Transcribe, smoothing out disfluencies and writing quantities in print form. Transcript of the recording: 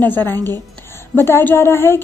नजर आएंगे। बताया जा रहा है।